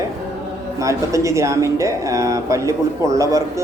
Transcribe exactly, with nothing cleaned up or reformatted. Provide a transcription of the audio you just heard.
നാൽപ്പത്തഞ്ച് ഗ്രാമിന്റെ പല്ല് പുളിപ്പുള്ളവർക്ക്.